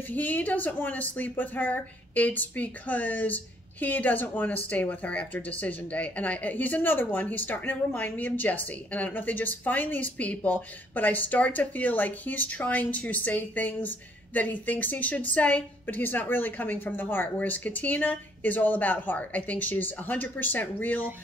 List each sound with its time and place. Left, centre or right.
0.1 s speech: left